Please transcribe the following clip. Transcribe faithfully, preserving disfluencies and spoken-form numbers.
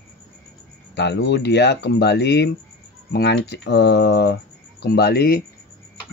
Lalu dia kembali menganc- eh, kembali.